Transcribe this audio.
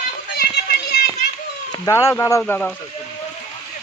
দাঁড়াও দাঁড়াও দাঁড়াও।